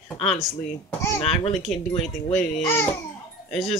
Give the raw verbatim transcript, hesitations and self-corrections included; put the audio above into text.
Honestly, you know, I really can't do anything with it. And it's just.